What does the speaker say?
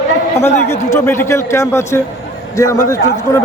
আমাদেরকে দুটো medical camp আছে, যে আমাদের যদি কোনো।